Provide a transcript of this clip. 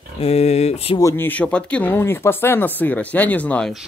Сегодня еще подкинул, но у них постоянно сырость. Я не знаю,